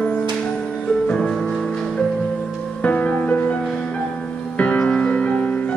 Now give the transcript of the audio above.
(no speech)